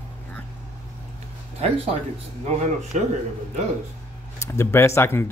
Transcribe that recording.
Tastes like it's don't have no sugar in it, but it does. The best I can